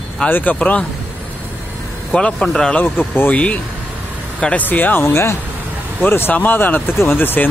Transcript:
அதுக்கப்புறம் கொலை பண்ணுற அளவுக்கு போய் கடைசியாக அவங்க ஒரு சமாதானத்துக்கு வந்து சேர்ந்து.